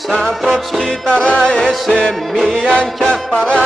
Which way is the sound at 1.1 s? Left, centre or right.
Left.